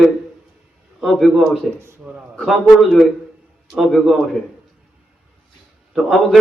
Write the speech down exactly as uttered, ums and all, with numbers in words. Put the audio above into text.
અ ભેગો આવશે. ખ બોલો જોઈએ, અ ભેગો આવશે. તો અ વગર.